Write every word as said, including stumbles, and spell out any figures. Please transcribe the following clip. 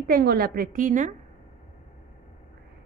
Tengo la pretina.